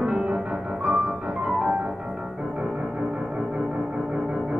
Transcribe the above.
(no speech)